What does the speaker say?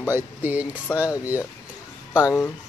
បីទាញខ្សែឲ្យវាតាំង។